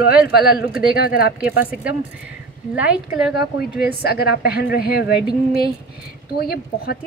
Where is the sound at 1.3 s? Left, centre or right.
Centre.